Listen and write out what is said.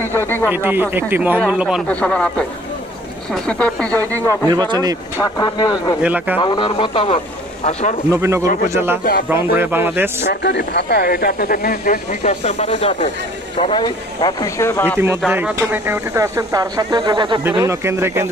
এটি একটি মহামূল্যবান নির্বাচনী এলাকা, নবীনগর উপজেলা, ব্রাহ্মণবাড়িয়া, বাংলাদেশ। সরকারি ভাতা এটা আপনাদের নিজ নিজ বিকাশ নাম্বারে যাবে। সবাই অফিসে বা ইতিমধ্যেই মাধ্যমে ডিউটিতে আসছেন তার সাথে যোগাযোগ বিভিন্ন কেন্দ্রে কেন্দ্রে।